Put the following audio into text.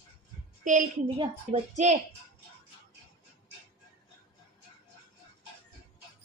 तेल खिंड गया बच्चे।